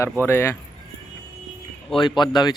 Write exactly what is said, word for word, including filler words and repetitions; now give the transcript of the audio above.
তারপরে ওই পদ্মা।